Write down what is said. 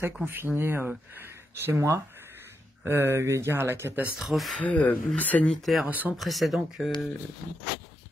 Confinée chez moi, eu égard à la catastrophe sanitaire sans précédent que.